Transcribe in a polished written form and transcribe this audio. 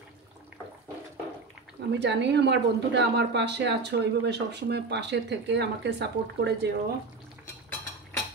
আমি জানি আমার বন্ধুরা আমার পাশে আছো, এইভাবে সবসময় পাশে থেকে আমাকে সাপোর্ট করে যেও।